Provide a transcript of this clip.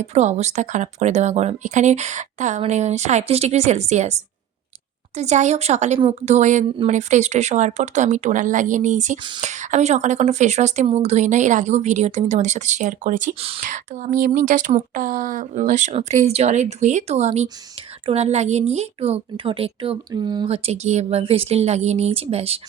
পুরো অবস্থা খারাপ করে দেওয়া গরম। এখানে তা মানে 37 ডিগ্রি সেলসিয়াস। তো যাই হোক, সকালে মুখ ধুয়ে মানে ফ্রেশ ট্রেশ হওয়ার পর তো আমি টোনার লাগিয়ে নিয়েছি। আমি সকালে কোনো ফেস ওয়াশ দিয়ে মুখ ধুই না, এর আগেও ভিডিওতে আমি তোমাদের সাথে শেয়ার করেছি। তো আমি এমনি জাস্ট মুখটা ফ্রেশ জলে ধুয়ে তো আমি টোনার লাগিয়ে নিয়ে একটু ঠোঁটে একটু হচ্ছে গিয়ে ভেসলিন লাগিয়ে নিয়েছি, ব্যাস।